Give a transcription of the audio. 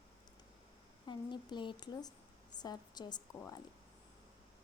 అన్ని ప్లేట్లు సర్వ్ చేసుకోవాలి.